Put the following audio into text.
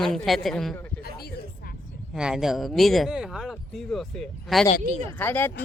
ખેતરમાં. હા, તો બીજો. હાડા ત્રીજો છે. સાડા ત્રીજો, સાડા.